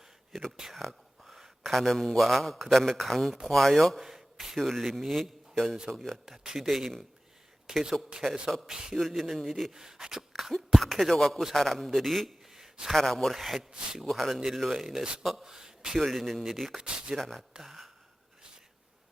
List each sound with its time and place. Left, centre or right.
0.7 s whispering: centre
1.4 s a sound: centre
1.9 s a man's voice: centre
4.0 s a man's voice: centre
9.0 s a man's voice: centre
9.7 s a sound: centre
10.7 s a man's voice: centre
12.5 s a sound: centre
12.9 s a man's voice: centre
13.3 s a man's voice: centre
16.0 s a man's voice: centre
16.7 s speech: centre
17.2 s a man's voice: centre
17.6 s speech: centre